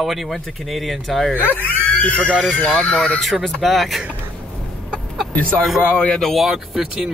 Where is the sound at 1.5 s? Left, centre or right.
Left.